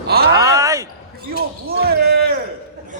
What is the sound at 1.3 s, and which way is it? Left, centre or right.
Speech, right.